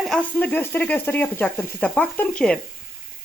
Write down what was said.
Aslında göstere göstere yapacaktım size. Baktım ki.